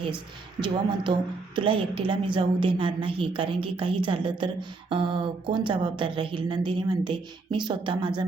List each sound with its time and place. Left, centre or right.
0.6 s a woman's voice: centre